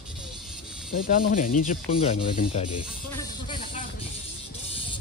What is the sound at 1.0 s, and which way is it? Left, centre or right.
Speech, left.